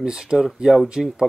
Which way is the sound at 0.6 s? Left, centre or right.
Centre.